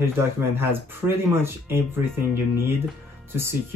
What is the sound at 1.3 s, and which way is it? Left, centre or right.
Speech, centre.